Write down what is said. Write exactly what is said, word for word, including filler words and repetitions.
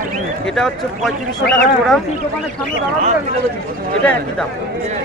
এটা হচ্ছে পঁয়ত্রিশশো টাকা জোড়া, এটা একই দাম।